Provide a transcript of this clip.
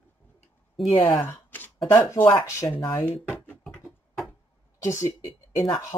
Yeah, I don't feel action though. Just in that